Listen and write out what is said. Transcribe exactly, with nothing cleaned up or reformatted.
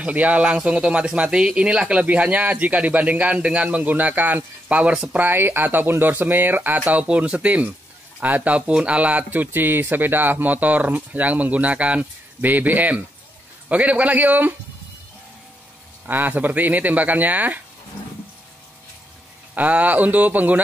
Dia langsung otomatis mati. Inilah kelebihannya jika dibandingkan dengan menggunakan power spray ataupun door semir ataupun steam ataupun alat cuci sepeda motor yang menggunakan B B M. Oke, hidupkan lagi Om. Nah, seperti ini tembakannya. Uh, untuk pengguna